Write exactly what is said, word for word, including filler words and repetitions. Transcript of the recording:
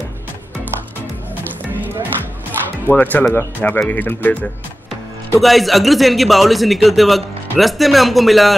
बहुत अच्छा लगा यहाँ पे आके, हिडन प्लेस है। तो गाइज अग्रसेन की बावली से निकलते वक्त रास्ते में हमको मिला।